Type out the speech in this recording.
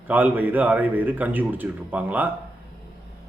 கால் வயிறு அரை வயிறு கஞ்சி குடிச்சிக்கிட்டு இருப்பாங்களாம்.